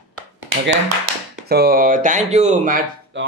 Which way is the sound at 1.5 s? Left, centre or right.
Right.